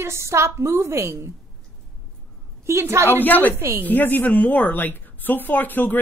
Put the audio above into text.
You to stop moving. He can tell you to do things. He has even more. Like, so far, Kilgrave.